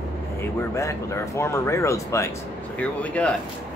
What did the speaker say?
Hey, we're back with our former railroad spikes. So here what we got.